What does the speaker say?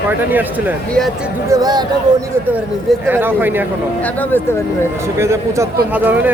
কয়টা নিয়ে আসছিলেন? নিয়ে যাচ্ছি দুটো ভাই, একটা বউনি করতে পারিনি, বেচতে পারিনি। এটাও হয়নি এখনো। এটাও বেচতে পারিনি ভাই। শুকে যে 75,000 হলে।